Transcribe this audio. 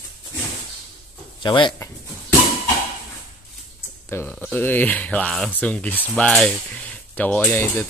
Cewek. Tuh, langsung kiss bye. Cowoknya itu.